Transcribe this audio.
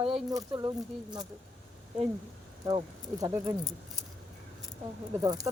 এই নোট চলো। এই ঘাটের।